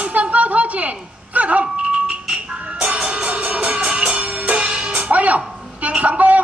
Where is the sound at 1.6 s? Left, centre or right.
Right.